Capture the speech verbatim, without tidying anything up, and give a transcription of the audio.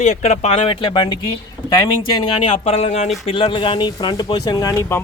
ఎక్కడ పాన పెట్టలే బండికి. టైమింగ్ చైన్ కానీ, అప్పరలు కానీ, పిల్లర్లు కానీ, ఫ్రంట్ పొజిషన్ కానీ.